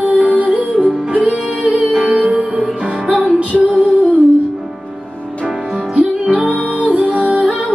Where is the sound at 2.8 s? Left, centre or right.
Right.